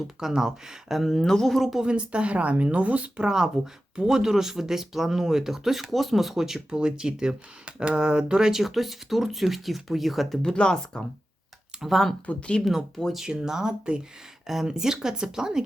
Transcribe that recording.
Канал, нову групу в Інстаграмі, нову справу, подорож ви десь плануєте, хтось в космос хоче полетіти. До речі, хтось в Турцію хотів поїхати. Будь ласка, вам потрібно починати. Зірка – це план,